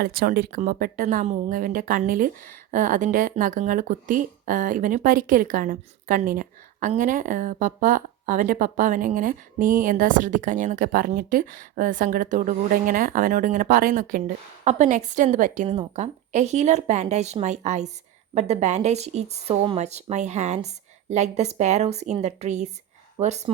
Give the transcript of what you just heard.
കളിച്ചുകൊണ്ടിരിക്കുമ്പോൾ പെട്ടെന്ന് ആ മൂങ്ങ ഇവന്റെ കണ്ണിൽ അതിന്റെ നഖങ്ങൾ കുത്തി ഇവന് പരിക്കേൽക്കുകയാണ് കണ്ണിന്. അങ്ങനെ അവന്റെ പപ്പ അവനെങ്ങനെ നീ എന്താ ശ്രദ്ധിക്കാഞ്ഞതെന്നൊക്കെ പറഞ്ഞിട്ട് സങ്കടത്തോടു കൂടെ ഇങ്ങനെ അവനോട് ഇങ്ങനെ പറയുന്നൊക്കെ ഉണ്ട്. അപ്പോൾ നെക്സ്റ്റ് എന്ത് പറ്റിയെന്ന് നോക്കാം. A healer bandaged my eyes, but the bandage itched so much my hands, like the sparrows in the trees, were.